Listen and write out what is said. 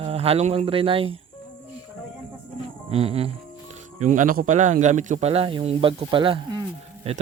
Halong lang dre, Nay. Yung ano ko pala, ang gamit ko pala, yung bag ko pala. Ito.